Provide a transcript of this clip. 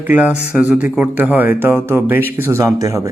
Class যদি করতে হয় তাও তো বেশ কিছু জানতে হবে।